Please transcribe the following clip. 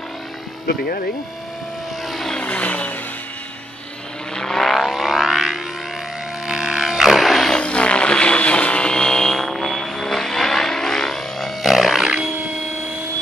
Dat ding, hè, ding.